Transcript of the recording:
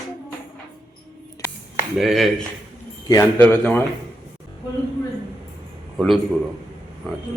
বেশ, কি আনতে হবে তোমার? হলুদ গুঁড়ো। হলুদ গুঁড়ো, আচ্ছা।